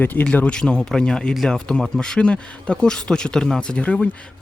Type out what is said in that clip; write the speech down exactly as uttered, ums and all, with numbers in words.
І для ручного прання, і для автомат-машини, також сто чотирнадцять гривень.